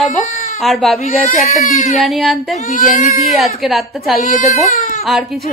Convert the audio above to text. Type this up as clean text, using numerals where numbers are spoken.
আর বাবি গেছে একটা বিরিয়ানি আনতে, বিরিয়ানি দিয়ে আজকে রাতটা চালিয়ে দেবো, আর কিছু।